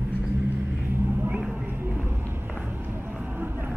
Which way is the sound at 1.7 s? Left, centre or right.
Right.